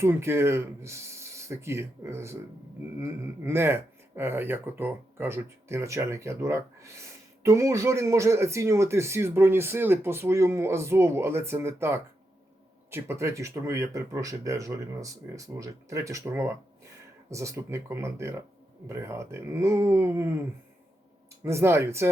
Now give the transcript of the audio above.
Стосунки такі, не, як ото кажуть, ти начальник, я дурак. Тому Жорін може оцінювати всі збройні сили по своєму Азову, але це не так. Чи по третій штурмовій, я перепрошую, де Жорін у нас служить. Третя штурмова, заступник командира бригади. Ну, не знаю, це.